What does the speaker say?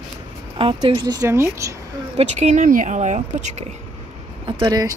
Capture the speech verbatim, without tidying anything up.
A ty už jdeš dovnitř? Počkej na mě ale, jo, počkej. A tady ještě.